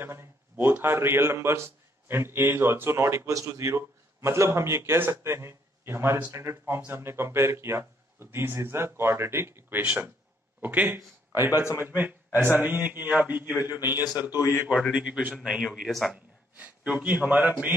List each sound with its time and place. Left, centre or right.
0.0 s a man's voice: right
14.3 s a man's voice: left
14.9 s a man's voice: centre
15.9 s a man's voice: centre
16.5 s a man's voice: centre